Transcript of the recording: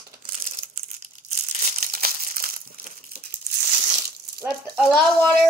Allow water.